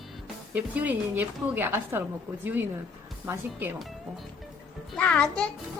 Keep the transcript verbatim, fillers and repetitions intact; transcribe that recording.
예, 지훈이는 예쁘게 아가씨처럼 먹고 지훈이는 맛있게 먹고. 나 아직.